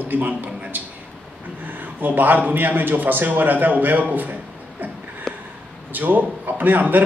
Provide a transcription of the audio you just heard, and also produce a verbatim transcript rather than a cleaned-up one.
बुद्धिमान बनना चाहिए। वो बाहर दुनिया में जो फंसे हुआ रहता है वो बेवकूफ़ है। जो अपने अंदर।